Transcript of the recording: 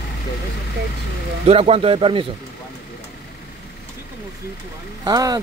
Qué chido. ¿Dura cuánto de permiso? 5 años dura. Sí, como 5 años. Ah.